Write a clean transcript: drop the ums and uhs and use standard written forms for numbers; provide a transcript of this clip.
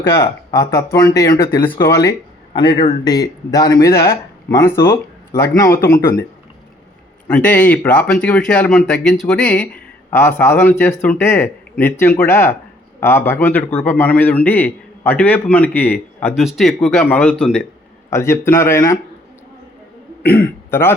ఆ తత్వం అంటే ఏమిటో తెలుసుకోవాలి అనేటువంటి దాని మీద మనసు లగ్నం అవుతూ ఉంటుంది. అంటే ఈ ప్రాపంచిక విషయాలు మనం తగ్గించుకొని ఆ సాధనలు చేస్తుంటే నిత్యం కూడా ఆ భగవంతుడి కృప మన మీద ఉండి అటువైపు మనకి ఆ దృష్టి ఎక్కువగా మరలుతుంది. అది చెప్తున్నారు ఆయన. తర్వాత.